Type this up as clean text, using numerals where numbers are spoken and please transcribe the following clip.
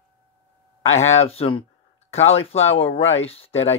I have some cauliflower rice that I